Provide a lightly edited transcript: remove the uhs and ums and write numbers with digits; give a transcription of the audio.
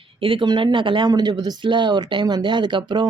இதுக்கு முன்னாடி நான் கல்யாணம் முடிஞ்ச புதுசில் ஒரு டைம் வந்தேன். அதுக்கப்புறம்.